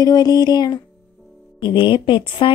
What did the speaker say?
ഒരു വലിയ ഇരയാണ്. ഇവയെ പെറ്റ്സായി.